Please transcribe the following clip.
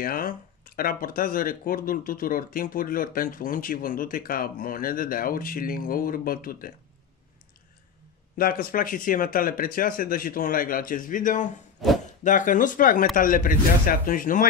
Raportează recordul tuturor timpurilor pentru uncii vândute ca monede de aur și lingouri bătute. Dacă îți plac și ție metale prețioase, dă și tu un like la acest video. Dacă nu-ți plac metalele prețioase, atunci nu mai